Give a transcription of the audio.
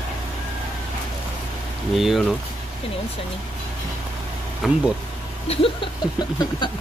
Yun, no? Kani unsa ni? Ambot.